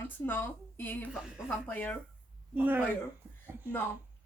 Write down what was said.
No i Vampire. No. Vampire. No.